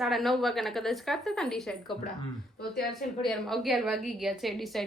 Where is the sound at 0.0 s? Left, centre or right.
Centre.